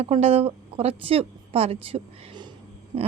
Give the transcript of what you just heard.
കൊണ്ടത് കുറച്ച് പറിച്ചു.